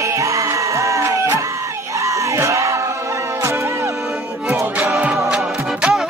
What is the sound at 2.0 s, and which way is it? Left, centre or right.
Crowd, right.